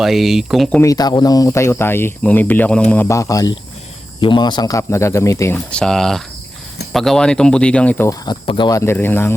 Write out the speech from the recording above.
Ay kung kumita ako ng utay-utay, bumibili ako ng mga bakal, yung mga sangkap na gagamitin sa paggawa nitong budigang ito at paggawa din rin ng